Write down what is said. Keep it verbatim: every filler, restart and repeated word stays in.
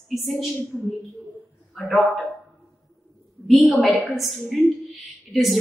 Essential to make you a doctor. Being a medical student, it is